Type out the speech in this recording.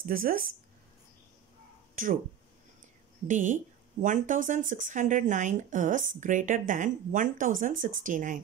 This is true. D. 1609 is greater than 1069.